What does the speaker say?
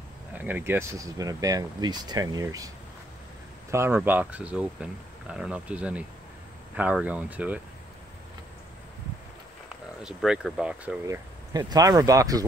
I'm going to guess this has been abandoned at least 10 years. Timer box is open. I don't know if there's any power going to it. There's a breaker box over there. Timer box is